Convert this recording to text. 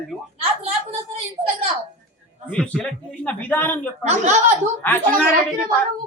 నాకు లేకున్నా సరే ఇంకోళ్ళకి రావు. మీరు సెలెక్ట్ చేసిన విధానం చెప్పండి. నాకు రావద్దు. ఆ చిన్నారెడ్డికి.